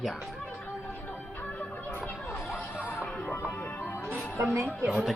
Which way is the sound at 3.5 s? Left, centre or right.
Left.